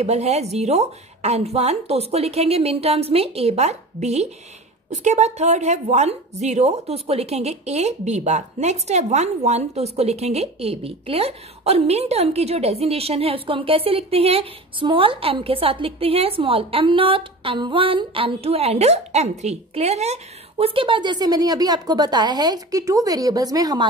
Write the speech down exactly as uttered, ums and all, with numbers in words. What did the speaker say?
है zero and one, तो उसको लिखेंगे मिन टर्म्स में ए बार बी। उसके बाद थर्ड है वन जीरो, तो उसको लिखेंगे A B bar. Next है वन वन, तो उसको लिखेंगे A B. Clear. और मिन टर्म की जो डेजिग्नेशन है उसको हम कैसे लिखते हैं, स्मॉल एम के साथ लिखते हैं, small m naught, m one, m two and m three. Clear है। उसके बाद जैसे मैंने अभी आपको बताया है कि टू वेरिएबल्स में हमारे।